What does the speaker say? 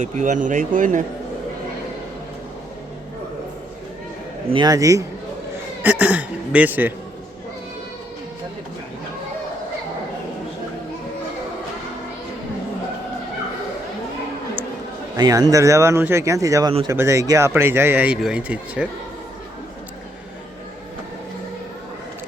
પીવાનું રાખ્યું હોય ને ત્યાંજી બેસે. અહીંયા અંદર જવાનું છે, ક્યાંથી જવાનું છે? બધા ગયા, આપણે જાય. આવી રહ્યું, અહીંથી જ છે.